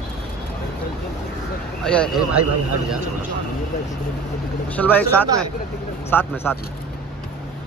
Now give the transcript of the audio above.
अरे भाई भाई हट जा। कुशल भाई एक साथ में, साथ में, साथ में।